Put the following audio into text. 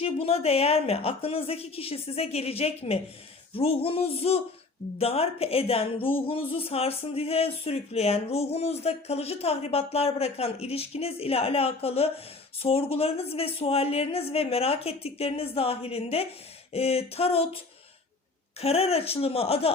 Buna değer mi? Aklınızdaki kişi size gelecek mi? Ruhunuzu darp eden, ruhunuzu sarsıntıya sürükleyen, ruhunuzda kalıcı tahribatlar bırakan ilişkiniz ile alakalı sorgularınız ve sualleriniz ve merak ettikleriniz dahilinde tarot karar açılımı adı